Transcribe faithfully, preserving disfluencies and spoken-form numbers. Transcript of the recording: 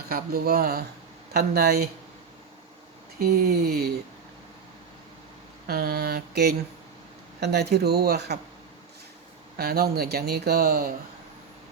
ครับ หรือว่าท่านใด ที่ เก่ง ท่านใดที่รู้อะครับ นอกเหนือจากนี้ก็